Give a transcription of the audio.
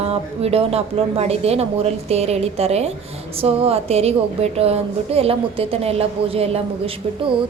ವಿಡಿಯೋನ ಅಪ್ಲೋಡ್ ಮಾಡಿದ್ದೆ. ನಮ್ಮೂರಲ್ಲಿ ತೇರು ಎಳಿತಾರೆ. ಸೊ ಆ ತೇರಿಗೆ ಹೋಗ್ಬಿಟ್ಟು ಅಂದ್ಬಿಟ್ಟು ಎಲ್ಲ ಮುತ್ತೈತನ ಎಲ್ಲ ಪೂಜೆ ಎಲ್ಲ ಮುಗಿಸ್ಬಿಟ್ಟು.